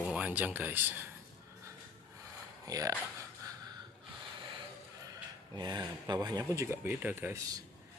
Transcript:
Panjang guys. Ya. Ya, bawahnya pun juga beda guys.